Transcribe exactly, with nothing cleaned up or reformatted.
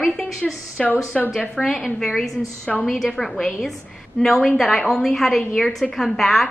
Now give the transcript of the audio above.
Everything's just so, so different and varies in so many different ways. Knowing that I only had a year to come back.